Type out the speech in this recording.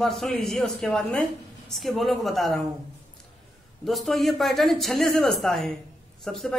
बार सुन लीजिए, उसके बाद मैं इसके बोलों को बता रहा हूँ। दोस्तों ये पैटर्न छल्ले से बजता है। सबसे पहले।